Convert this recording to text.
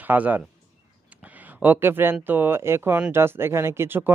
হাজার। ওকে ফ্রেন্ড, তো এখন জাস্ট এখানে কিছুক্ষণ।